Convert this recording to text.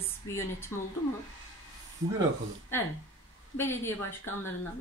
Bir yönetim oldu mu? Bugüne kadar. Evet. Belediye başkanlarından.